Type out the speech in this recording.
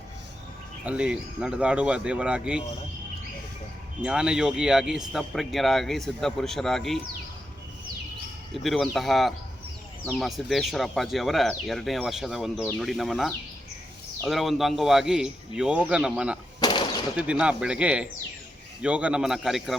ಅಲ್ಲಿ ನಡೆದಾಡುವ ದೇವರಾಗಿ, ಜ್ಞಾನಯೋಗಿಯಾಗಿ, ಸ್ಥಿತಪ್ರಜ್ಞರಾಗಿ, ಸಿದ್ಧಪುರುಷರಾಗಿ ಇದ್ದಿರುವಂತಹ ನಮ್ಮ ಸಿದ್ದೇಶ್ವರ ಅಪ್ಪಾಜಿಯವರ ಎರಡನೇ ವರ್ಷದ ಒಂದು ನುಡಿ ನಮನ. ಅದರ ಒಂದು ಅಂಗವಾಗಿ ಯೋಗ ನಮನ, ಪ್ರತಿದಿನ ಬೆಳಗ್ಗೆ ಯೋಗ ನಮನ ಕಾರ್ಯಕ್ರಮ.